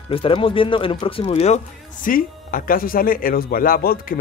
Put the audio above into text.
Lo estaremos viendo en un próximo video, si acaso sale en los Voilà Bot, que me